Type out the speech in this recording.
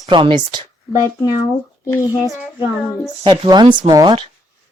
Promised. But now he has promised. At once more.